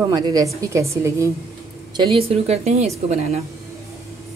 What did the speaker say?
हमारी रेसिपी कैसी लगी। चलिए शुरू करते हैं इसको बनाना।